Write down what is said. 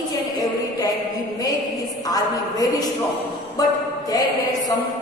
Each and every time he make his army very strong, but there were some